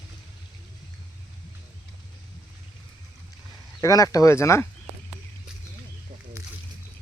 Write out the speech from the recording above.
এখানে একটা হয়েছে না?